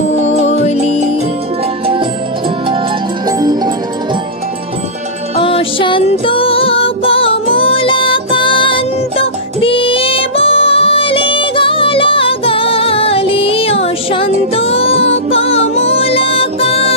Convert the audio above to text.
অশান্ত কমলাকান্ত দিয়ে বলে গালাগালি, অশান্ত কমলাকান্ত।